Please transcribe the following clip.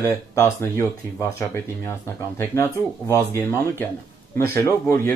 է 17 թիվ վարչապետի միասնական թեկնածու Վազգեն Մանուկյանը, նշելով, որ